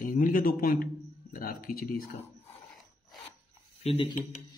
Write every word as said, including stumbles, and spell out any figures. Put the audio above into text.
मिल गया दो point, graph खींच ली इसका। फिर देखिए।